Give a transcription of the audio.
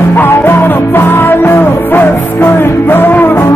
I wanna buy you a first grade.